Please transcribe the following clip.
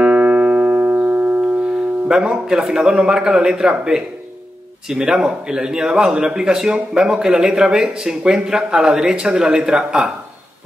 Vemos que el afinador nos marca la letra B. Si miramos en la línea de abajo de la aplicación, vemos que la letra B se encuentra a la derecha de la letra A.